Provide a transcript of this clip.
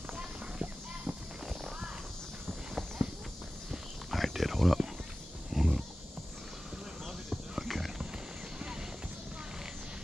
All right, Dad, hold up. Hold up. Okay.